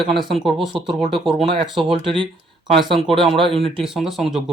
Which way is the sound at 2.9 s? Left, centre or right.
Centre.